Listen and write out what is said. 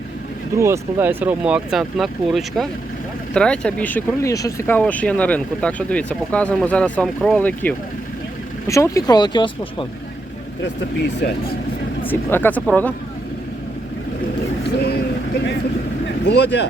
Друга складається, робимо акцент на курочках. Третя більше кролі, і що цікаво, що є на ринку. Так що дивіться, показуємо зараз вам кроликів. По чому такі кролики у вас, прошу пана? 350. Яка це порода? Володя!